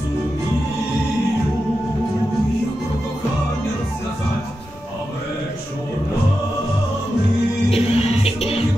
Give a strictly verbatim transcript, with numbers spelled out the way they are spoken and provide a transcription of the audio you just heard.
Зумію я про кохання розказать, а вечорами.